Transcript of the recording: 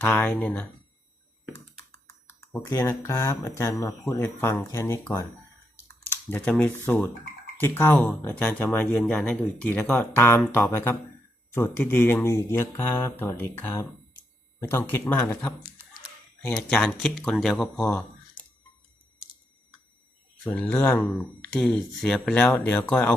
ท้ายเนี่ยนะ โอเคนะครับ อาจารย์มาพูดให้ฟังแค่นี้ก่อน เดี๋ยวจะมีสูตรที่เข้าอาจารย์จะมายืนยันให้ดูอีกทีแล้วก็ตามต่อไปครับ สูตรที่ดียังมีอีกเยอะครับสวัสดีครับ ไม่ต้องคิดมากนะครับ ให้อาจารย์คิดคนเดียวก็พอ ส่วนเรื่องที่เสียไปแล้ว เดี๋ยวก็เอา